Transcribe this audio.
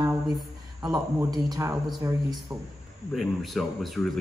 With a lot more detail was very useful. End result was really